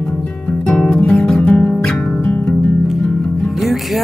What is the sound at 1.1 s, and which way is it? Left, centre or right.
Guitar, centre.